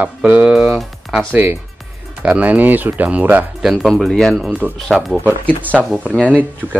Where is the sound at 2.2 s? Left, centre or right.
Right.